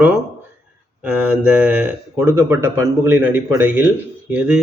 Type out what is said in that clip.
அந்த கொடுக்கப்பட்ட பண்புகளின் அடிப்படையில் எது